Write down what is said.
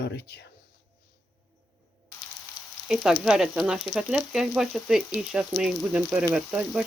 Жарить. І так, жаряться наші котлетки, як бачите, і зараз ми їх будемо перевертати. Бачите.